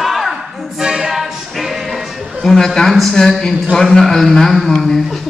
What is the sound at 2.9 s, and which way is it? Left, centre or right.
A man's voice, centre.